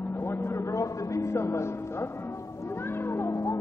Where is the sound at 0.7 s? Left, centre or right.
Left.